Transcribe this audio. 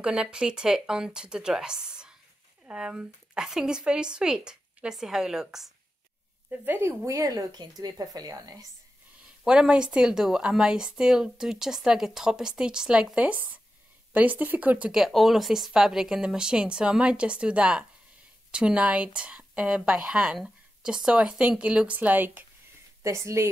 I'm gonna pleat it onto the dress. I think it's very sweet. Let's see how it looks. They're very weird looking, to be perfectly honest. What I might still do, I might still do just like a top stitch like this, but it's difficult to get all of this fabric in the machine, so I might just do that tonight by hand, just so I think it looks like the sleeve.